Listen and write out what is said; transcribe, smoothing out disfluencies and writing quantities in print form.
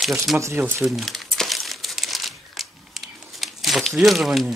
Я смотрел сегодня в отслеживании.